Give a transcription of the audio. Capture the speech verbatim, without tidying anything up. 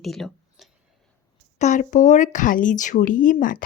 দিল। তারপর খালি ঝুড়ি মাথায়।